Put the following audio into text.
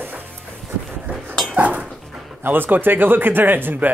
Now let's go take a look at their engine bay.